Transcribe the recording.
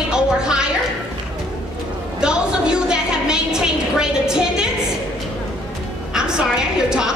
Or higher. Those of you that have maintained great attendance, I'm sorry, I hear talk.